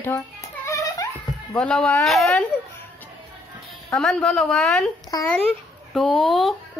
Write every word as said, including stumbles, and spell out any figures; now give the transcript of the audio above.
बोलो वन। अमन बोलो one. One. Two.